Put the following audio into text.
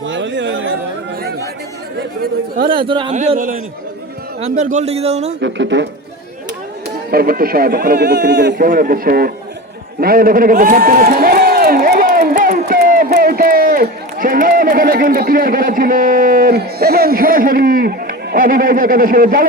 আরে তোরা আম্পায়ার গোল ডেকে দাও না। দুঃখিত। পরবর্তী শট ওখানে কিন্তু তিনি করেছেন উদ্দেশ্যে নয়ন, ওখানে কিন্তু শট করেছেন এবং বলতে বলতে সে নয়ন ওখানে কিন্তু ক্লিয়ার করেছিলেন এবং সরাসরি অবিবাহিত একাদশের জালে।